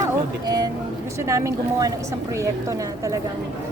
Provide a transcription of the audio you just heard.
And gusto namin gumawa ng isang proyekto na talagang